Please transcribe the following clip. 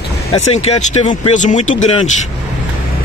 Essa enquete teve um peso muito grande.